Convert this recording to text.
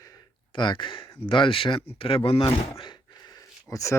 Так, далі треба нам оце.